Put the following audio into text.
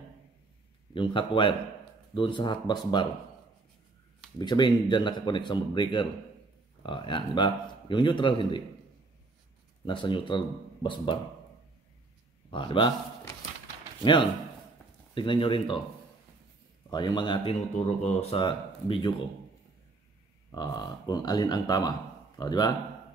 Yung hot wire doon sa hot bus bar. Ibig sabihin, dyan nakakonect sa breaker. Yan, di ba? Yung neutral hindi. Nasa neutral bus bar. Di ba? Ngayon, tignan nyo rin to. Yung mga tinuturo ko sa video ko. Kung alin ang tama. Di ba?